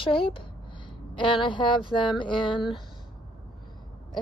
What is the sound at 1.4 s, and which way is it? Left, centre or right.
Speech, centre.